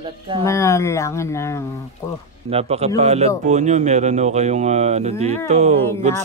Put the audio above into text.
Manalangin na lang ako. Napakapalad po nyo, meron ho kayong ano dito. Good.